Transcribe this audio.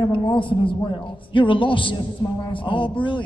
I'm a Lawson as well. You're a Lawson? Yes, it's my last name. Oh, brilliant.